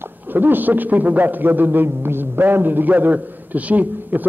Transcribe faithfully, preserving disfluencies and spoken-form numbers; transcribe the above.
So these six people got together and they banded together to see if